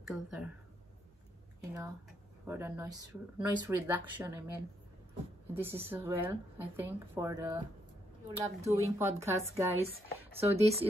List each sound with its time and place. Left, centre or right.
0.1 s speech: centre
2.4 s speech: centre
5.5 s speech: centre